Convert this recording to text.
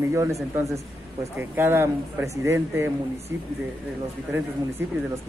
Millones, entonces pues que cada presidente municipio de los diferentes municipios de los